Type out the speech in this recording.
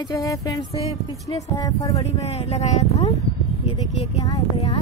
जो है फ्रेंड्स पिछले फरवरी में लगाया था। ये देखिए एक यहाँ एक यहाँ।